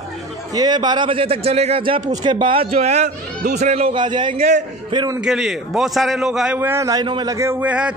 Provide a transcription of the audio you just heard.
ये 12 बजे तक चलेगा जप, उसके बाद जो है दूसरे लोग आ जाएंगे, फिर उनके लिए बहुत सारे लोग आए हुए हैं, लाइनों में लगे हुए हैं।